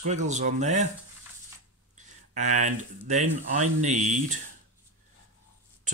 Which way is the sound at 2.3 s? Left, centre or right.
Centre.